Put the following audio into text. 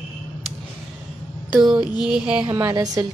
तो ये है हमारा।